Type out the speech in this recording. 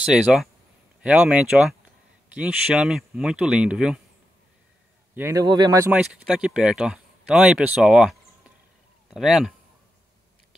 Vocês, ó. Realmente, ó. Que enxame muito lindo, viu? E ainda eu vou ver mais uma isca que tá aqui perto, ó. Então aí, pessoal, ó. Tá vendo?